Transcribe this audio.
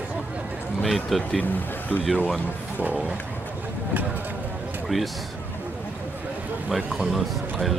May 13, 2014, Greece, Mykonos Island.